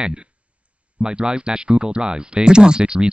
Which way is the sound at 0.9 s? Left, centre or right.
Right.